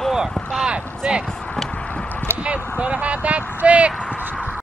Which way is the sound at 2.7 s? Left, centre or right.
Right.